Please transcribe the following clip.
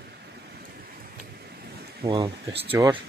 Вон он, костер.